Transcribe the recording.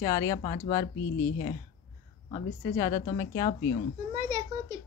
4 या 5 बार पी ली है, अब इससे ज़्यादा तो मैं क्या पीऊँ। मम्मा देखो।